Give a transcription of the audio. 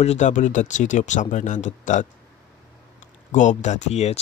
www.cityofsanfernando.gov.ph.